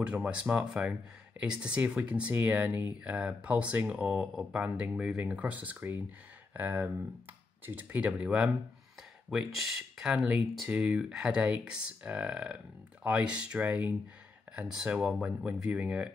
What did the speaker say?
On my smartphone is to see if we can see any pulsing or banding moving across the screen due to PWM, which can lead to headaches, eye strain, and so on when viewing